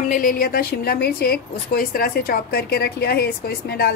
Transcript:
हमने ले लिया था शिमला मिर्च एक, उसको इस तरह से चॉप करके रख लिया है, इसको इसमें डाल।